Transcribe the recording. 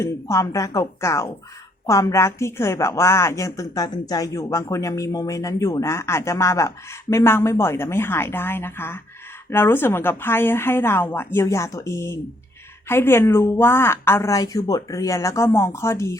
ถึงความรักเก่าๆ ความรักที่เคยแบบว่ายังตึงตาตึงใจอยู่ บางคนยังมีโมเมนต์นั้นอยู่นะ อาจจะมาแบบไม่มากไม่บ่อยแต่ไม่หายได้นะคะ เรารู้สึกเหมือนกับไพ่ให้เราอะเยียวยาตัวเอง ให้เรียนรู้ว่าอะไรคือบทเรียนแล้วก็มองข้อดี